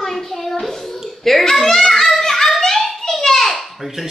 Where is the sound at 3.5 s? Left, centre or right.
Centre.